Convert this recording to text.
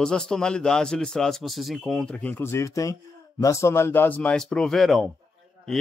Todas as tonalidades de listrados que vocês encontram aqui, inclusive tem nas tonalidades mais pro verão. E